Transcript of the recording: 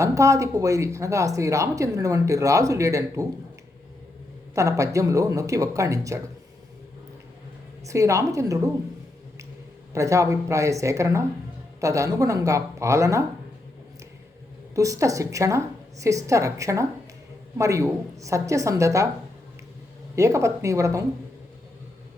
లంకాధిపు వైరి అనగా శ్రీరామచంద్రుని వంటి రాజు లేడంటూ తన పద్యంలో నొక్కి వక్కాణించాడు. శ్రీరామచంద్రుడు ప్రజాభిప్రాయ సేకరణ, తదనుగుణంగా పాలన, దుష్ట శిక్షణ, శిష్ట రక్షణ మరియు సత్యసంధత, ఏకపత్ని వ్రతం.